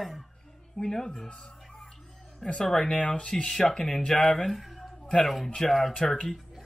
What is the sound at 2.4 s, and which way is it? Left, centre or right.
Speech, centre.